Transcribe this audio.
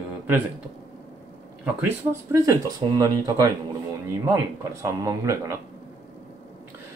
プレゼント。まあ、クリスマスプレゼントはそんなに高いの、俺も2万から3万ぐらいかな。